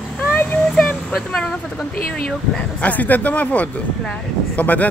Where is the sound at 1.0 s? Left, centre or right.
Centre.